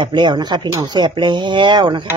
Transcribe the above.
บแล้วนะคะ พี่น้อง แซ่บแล้วนะคะ